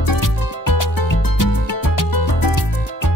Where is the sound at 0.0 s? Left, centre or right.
Left.